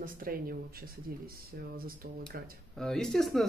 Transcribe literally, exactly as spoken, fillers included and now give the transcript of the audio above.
Настроением вообще садились за стол играть? Естественно,